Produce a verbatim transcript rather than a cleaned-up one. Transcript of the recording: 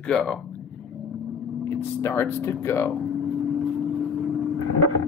Go. It starts to go.